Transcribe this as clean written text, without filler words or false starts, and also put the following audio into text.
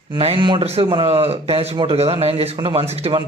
9 Motors మన 10 HP motor కదా, 9 చేసుకుంటే 161.